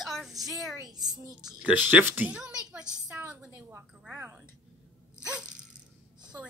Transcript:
Are very sneaky. They're shifty. They don't make much sound when they walk around. What